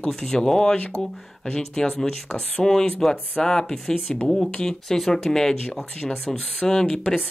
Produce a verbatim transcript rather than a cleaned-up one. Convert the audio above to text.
Fisiológico, a gente tem as notificações do WhatsApp, Facebook, sensor que mede oxigenação do sangue, pressão.